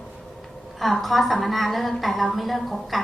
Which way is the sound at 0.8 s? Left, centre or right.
Centre.